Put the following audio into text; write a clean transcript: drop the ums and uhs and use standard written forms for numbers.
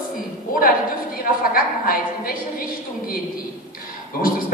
Oder die Düfte ihrer Vergangenheit, in welche Richtung gehen die? Вы можете.